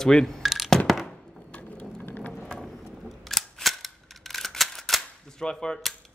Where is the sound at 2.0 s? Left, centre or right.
Left.